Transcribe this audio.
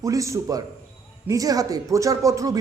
Police super নিজে হাতে প্রচারপত্র।